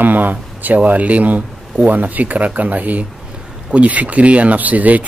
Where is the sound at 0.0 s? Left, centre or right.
Right.